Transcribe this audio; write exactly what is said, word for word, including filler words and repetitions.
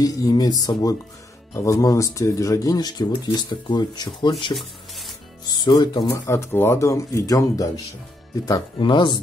И иметь с собой возможность держать денежки. Вот есть такой вот чехольчик. Все это мы откладываем, идем дальше. Итак, у нас